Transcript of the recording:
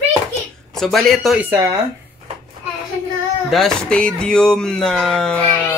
So, bali ito isa. Dash Stadium na.